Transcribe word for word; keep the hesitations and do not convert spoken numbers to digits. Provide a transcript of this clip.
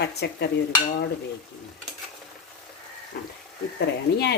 പച്ചക്കറി ഒരുപാട് ഉപയോഗിക്കുന്നത്. ആ, ഇത്രയാണ് ഞാൻ.